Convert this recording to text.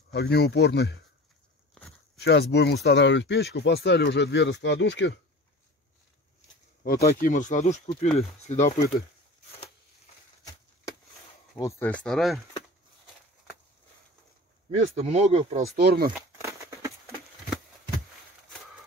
Огнеупорный. Сейчас будем устанавливать печку. Поставили уже две раскладушки. Вот такие мы раскладушки купили, следопыты. Вот стоит вторая. Места много, просторно.